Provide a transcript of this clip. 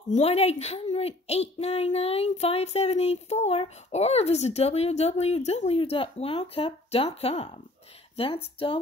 1-800-899-5784 or visit www.wowcup.com. That's